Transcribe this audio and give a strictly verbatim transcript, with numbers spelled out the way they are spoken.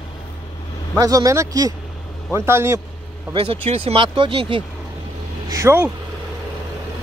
Mais ou menos aqui, onde tá limpo. Pra ver se eu tiro esse mato todinho aqui. Show!